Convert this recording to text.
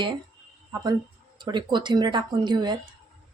आपण थोडी कोथिंबीर टाकून घेऊयात.